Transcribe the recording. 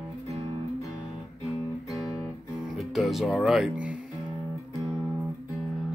It does all right.